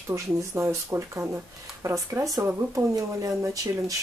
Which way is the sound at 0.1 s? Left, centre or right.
Right.